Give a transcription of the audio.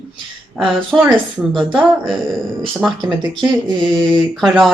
Sonrasında da işte mahkemedeki karar.